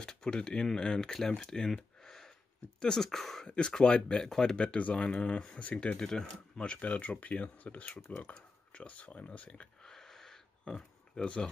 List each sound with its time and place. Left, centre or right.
0.0 s speech: centre
2.0 s a sound: centre
2.8 s speech: centre
3.4 s speech: centre
5.6 s speech: left
5.9 s speech: centre; by 8.0 s left
8.1 s a sound: left; by 10.4 s centre
10.6 s speech: centre